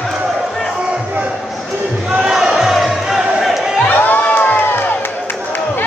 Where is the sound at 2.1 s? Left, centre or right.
Centre.